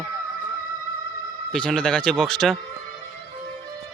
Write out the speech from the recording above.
পেছনটা দেখাচ্ছে বক্সটা।